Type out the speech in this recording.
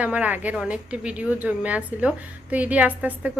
আমার আগের অনেকটি ভিডিও জমে আসিল, তো এটি আস্তে আস্তে।